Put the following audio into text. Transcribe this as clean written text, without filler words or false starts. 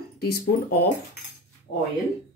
Teaspoon of oil.